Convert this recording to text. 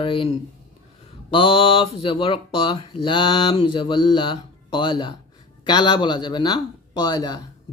কফ জবর ক, লাম জবর লা, কলা, কালা বলা যাবে না, কলা।